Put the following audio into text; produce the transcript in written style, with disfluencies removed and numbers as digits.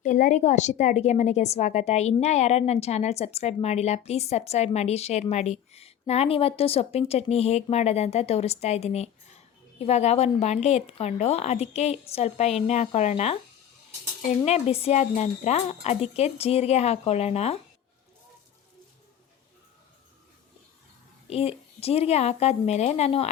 ಎಲ್ಲರಿಗೂ ಹರ್ಷಿತಾ ಅಡುಗೆ ಮನೆಗೆ ಸ್ವಾಗತ. ಇನ್ನೂ ಯಾರು ನನ್ನ ಚಾನಲ್ ಸಬ್ಸ್ಕ್ರೈಬ್ ಮಾಡಿಲ್ಲ, ಪ್ಲೀಸ್ ಸಬ್ಸ್ಕ್ರೈಬ್ ಮಾಡಿ, ಶೇರ್ ಮಾಡಿ. ನಾನಿವತ್ತು ಸೊಪ್ಪಿನ ಚಟ್ನಿ ಹೇಗೆ ಮಾಡೋದಂತ ತೋರಿಸ್ತಾ ಇದ್ದೀನಿ. ಇವಾಗ ಒಂದು ಬಾಣಲೆ ಎತ್ಕೊಂಡು ಅದಕ್ಕೆ ಸ್ವಲ್ಪ ಎಣ್ಣೆ ಹಾಕ್ಕೊಳ್ಳೋಣ. ಎಣ್ಣೆ ಬಿಸಿಯಾದ ನಂತರ ಅದಕ್ಕೆ ಜೀರಿಗೆ ಹಾಕ್ಕೊಳ್ಳೋಣ. ಈ ಜೀರಿಗೆ ಹಾಕಾದ್ಮೇಲೆ ನಾನು